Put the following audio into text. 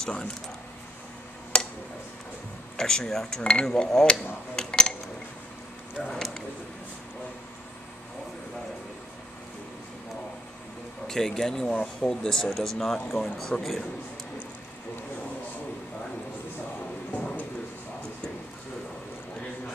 Done. Actually, you have to remove all of them. Okay, again, you want to hold this so it does not go in crooked.